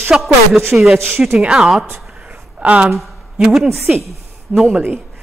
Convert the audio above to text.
Shockwave literally that's shooting out, you wouldn't see normally.